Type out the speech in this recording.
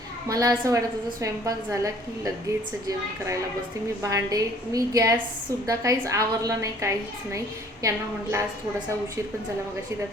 मला असं वाटत होतं स्वयंपाक झाला की लगेच जेवण करायला बसते. मी भांडे, मी गॅससुद्धा काहीच आवरला नाही, काहीच नाही. यांना म्हटलं आज थोडासा उशीर पण झाला मगाशी. त्यात.